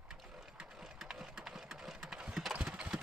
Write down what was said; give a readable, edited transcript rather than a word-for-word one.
(no speech)